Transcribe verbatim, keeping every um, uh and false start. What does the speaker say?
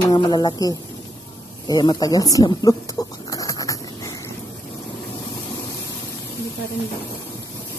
Mga malalaki. Kaya matagal sila maluto. Hindi pa rin.